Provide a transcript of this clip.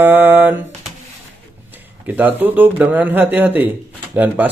Kita tutup dengan hati-hati dan